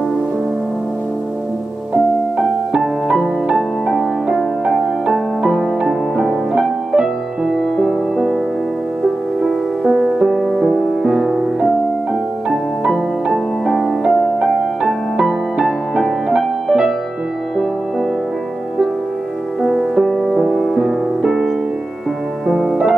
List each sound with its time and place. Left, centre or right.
2.8 s music: centre
5.4 s music: centre
7.5 s music: centre
9.4 s music: centre
12.9 s music: centre
15.6 s music: centre
19.6 s music: centre
22.5 s music: centre